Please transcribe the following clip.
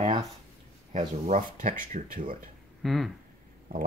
Lath has a rough texture to it. A